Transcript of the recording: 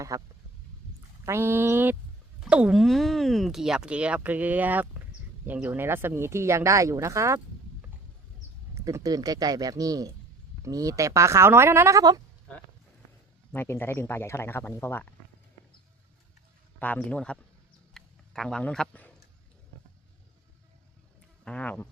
นะครับ ไป ตุ่ม เกียบเกียบเกียบ ยังอยู่ในรัศมีที่ยังได้อยู่นะครับ ตื่นๆไกลๆแบบนี้ มีแต่ปลาขาวน้อยเท่านั้นนะครับผม ไม่เป็นแต่ได้ดึงปลาใหญ่เท่าไหร่นะครับวันนี้เพราะว่า ปลามันอยู่นู่นครับ กลางวังนู่นครับ อ้าว